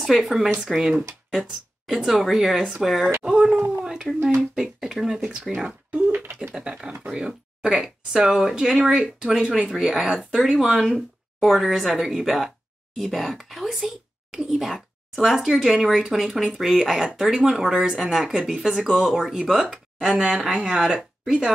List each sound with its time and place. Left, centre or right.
0.0 s speech: centre
3.8 s a sound: centre
4.7 s speech: centre
5.9 s a sound: right
6.1 s beatboxing: right
6.5 s speech: centre
10.0 s speech: centre